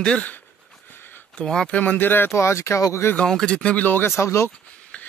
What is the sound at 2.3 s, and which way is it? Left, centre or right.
Speech, left.